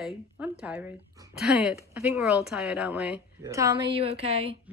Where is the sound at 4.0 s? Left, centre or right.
Right.